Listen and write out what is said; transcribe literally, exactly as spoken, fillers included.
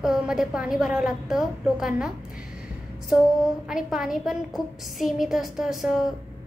मध्ये पाणी भरावं लागतं लोकांना. सो आणि पाणी पण खूप सीमित असतं असं.